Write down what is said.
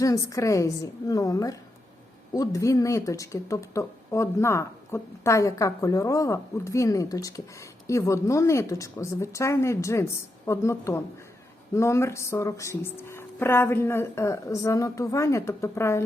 Джинс Crazy номер у дві ниточки, тобто одна, та, яка кольорова, у дві ниточки. І в одну ниточку звичайний джинс, однотон, номер 46. Правильне занотування, тобто правильне.